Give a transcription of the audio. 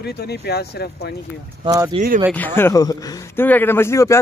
तो नहीं, प्यास सिर्फ पानी की। हाँ तो यही मैं कह रहा हूँ। तुम क्या कहते हैं, मछली को प्यास?